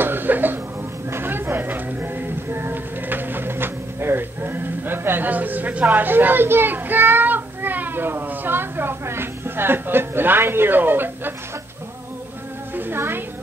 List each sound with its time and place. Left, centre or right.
0.0 s cough: right
1.1 s music: right
12.7 s music: right